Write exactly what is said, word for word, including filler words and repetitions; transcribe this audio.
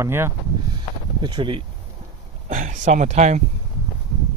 Here, literally summertime.